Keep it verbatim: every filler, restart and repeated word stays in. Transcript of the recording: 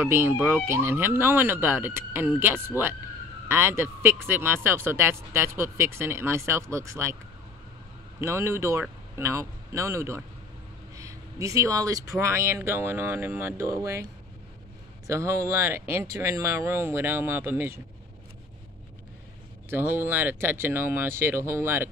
Being broken and him knowing about it. And guess what? I had to fix it myself. So that's that's what fixing it myself looks like. No new door. No, no new door. You see all this prying going on in my doorway? It's a whole lot of entering my room without my permission. It's a whole lot of touching on my shit, a whole lot of